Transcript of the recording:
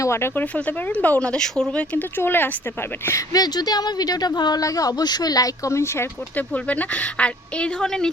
Order করে ফেলতে পারবেন বা ওনাদের শোরুমে কিন্তু চলে আসতে পারবেন। যদি আমার ভিডিওটা ভালো লাগে অবশ্যই like, comment, share করতে ভুলবেন না। আর এই ধরনের।